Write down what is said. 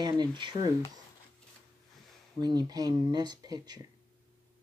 In truth when you're painting this picture.